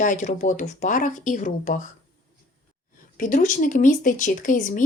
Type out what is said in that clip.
Роботу в парах і групах. Підручник містить чіткий зміст.